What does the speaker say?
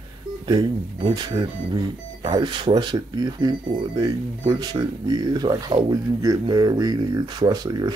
They butchered me. I trusted these people and they butchered me. It's like, how would you get married and you're trusting your